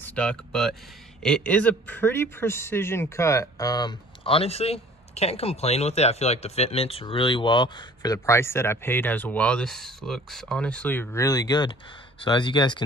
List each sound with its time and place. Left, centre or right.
0.0 s speech: centre